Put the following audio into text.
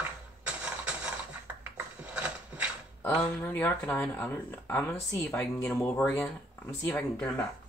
Nerdy Arcanine, I'm gonna see if I can get him over again. I'm gonna see if I can get him back.